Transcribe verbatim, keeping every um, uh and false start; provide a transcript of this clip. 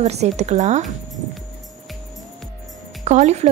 சேர்த்துக்கலாம். காலிஃப்ளவர்.